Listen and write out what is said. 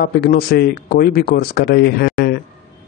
आप इग्नू से कोई भी कोर्स कर रहे हैं।